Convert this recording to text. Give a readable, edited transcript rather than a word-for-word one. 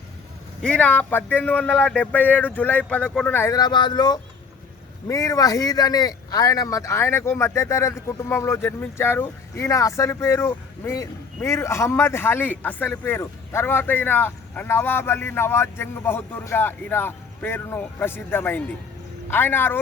ఈయన 1877 జూలై 11న హైదరాబాద్లో మీర్ వహీద్ అనే ఆయనకు మధ్యతరగతి కుటుంబంలో జన్మించారు. ఈయన అసలు పేరు మీర్ అహ్మద్ అలీ అసలు పేరు. తర్వాత ఈయన నవాబ్ అలీ నవాజ్ జంగ్ బహదూర్గా ఈయన పేరును ప్రసిద్ధమైంది. ఆయన ఆ రోజు.